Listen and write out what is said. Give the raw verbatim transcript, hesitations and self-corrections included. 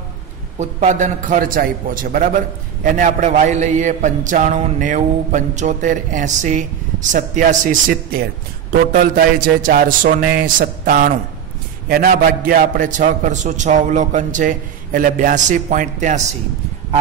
ઉત્પાદન ખર્ચ આપ્યો છે, બરાબર? એને આપણે વાય લઈએ, પંચાણું, નેવું, પંચોતેર, એંસી, સત્યાસી, સિત્તેર, ટોટલ થાય છે ચારસો ને સત્તાણું. એના ભાગ્યા આપણે છ કરશું, છ અવલોકન છે એટલે બ્યાસી પોઈન્ટ ત્યાસી.